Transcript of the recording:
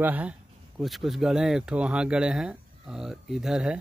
है कुछ कुछ गड़े हैं, एक ठो वहाँ गड़े हैं और इधर है।